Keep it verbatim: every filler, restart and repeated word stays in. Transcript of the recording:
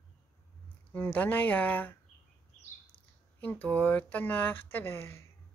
Indanaya. Intortanach teve.